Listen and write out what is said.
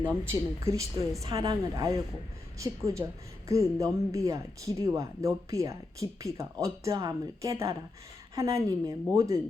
넘치는 그리스도의 사랑을 알고 19절 그 넘비와 길이와 높이와 깊이가 어떠함을 깨달아 하나님의 모든